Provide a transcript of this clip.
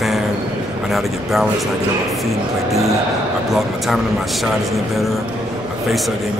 I know how to get balanced, I get on my feet and play D. I block my timing on my shot is getting better. My face-up game.